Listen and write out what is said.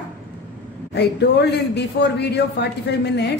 I told in before video 45 minutes.